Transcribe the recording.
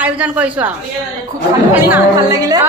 আয়োজন কৰিছোঁ আৰু। খুব ভাল লাগিলে।